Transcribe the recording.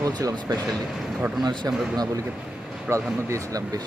বলছিলাম স্পেশালি ঘটনার চেয়ে আমরা গুণাবলীকে প্রাধান্য দিয়েছিলাম বেশি।